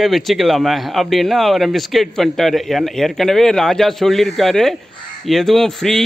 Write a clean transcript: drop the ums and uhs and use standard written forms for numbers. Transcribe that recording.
வச்சுக்கலாமே அப்படின்னு அவரை மிஸ்கைட் பண்ணிட்டார். ஏற்கனவே ராஜா சொல்லியிருக்காரு, எதுவும் ஃப்ரீ.